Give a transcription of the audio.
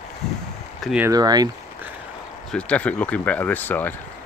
Can you hear the rain? So it's definitely looking better this side.